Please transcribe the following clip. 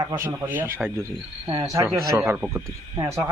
আকর্ষণ করিয়া। সাহায্য চাই। হ্যাঁ, সাহায্য চাই। সরকার পক্ষ থেকে। হ্যাঁ, সরকার।